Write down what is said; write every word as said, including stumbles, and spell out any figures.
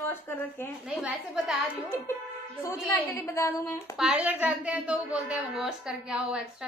Wash कर रखे हैं। नहीं वैसे बता रही हूँ, सूचना के लिए बता दूं मैं। पार्लर जाते हैं तो वो बोलते हैं वॉश करके आओ, एक्स्ट्रा।